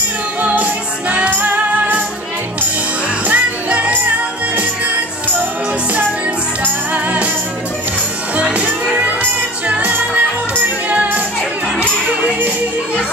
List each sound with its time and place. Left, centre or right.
0.4 s music: right
1.3 s music: right
3.3 s music: right
6.6 s music: right
8.4 s music: right
12.2 s music: right